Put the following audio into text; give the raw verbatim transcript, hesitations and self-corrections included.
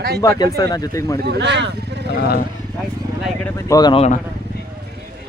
ತುಂಬ ಕೆಲಸನ ಜೊತೆಗೆ ಮಾಡಿದ್ದೀವಿ. ಆ, ಹೋಗೋಣ ಹೋಗೋಣ.